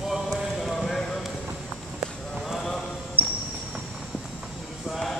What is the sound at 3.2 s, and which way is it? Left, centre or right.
Basketball bounce, right.